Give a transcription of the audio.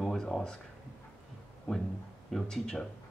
Always ask when your teacher.